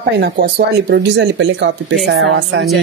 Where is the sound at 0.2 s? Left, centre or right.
Right.